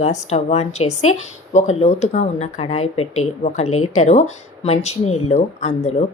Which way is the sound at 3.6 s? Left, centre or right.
Left.